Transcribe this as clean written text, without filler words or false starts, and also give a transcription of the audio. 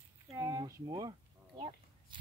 Want some more? Yep.